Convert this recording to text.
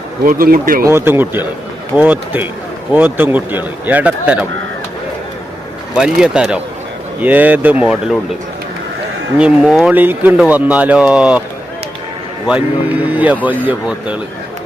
പോത്തും കുട്ടികൾ. പോത്തും കുട്ടികൾ, പോത്തും കുട്ടികൾ, ഇടത്തരം, വലിയ തരം, ഏത് മോഡലും ഉണ്ട്. ഇനി മോളിൽക്കുണ്ട് വന്നാലോ വലിയ വലിയ പോത്തുകൾ.